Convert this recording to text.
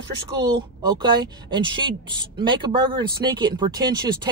After school, okay? And she'd make a burger and sneak it and pretend she was